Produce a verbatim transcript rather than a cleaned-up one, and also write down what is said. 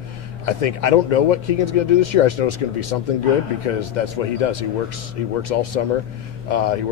I think I don't know what Keegan's gonna do this year. I just know it's gonna be something good because that's what he does. He works. He works all summer. Uh, he